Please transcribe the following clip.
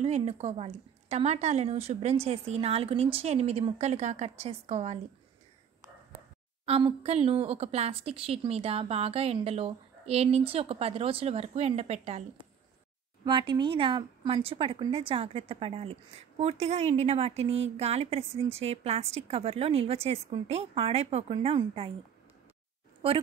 ఎన్నుకోవాలి. టమాటాలను శుభ్రం చేసి 4 నుంచి 8 ముక్కలుగా కట్ చేసుకోవాలి. ఆ ముక్కలను ఒక ప్లాస్టిక్ షీట్ మీద బాగా ఎండలో 7 నుంచి ఒక 10 రోజుల వరకు ఎండపెట్టాలి. వాటి మీద మంచు పడకుండా జాగ్రత్త పడాలి. పూర్తిగా ఎండిన వాటిని గాలి ప్రసరించే ప్లాస్టిక్ కవర్లో నిల్వ చేసుకుంటే పాడైపోకుండా ఉంటాయి.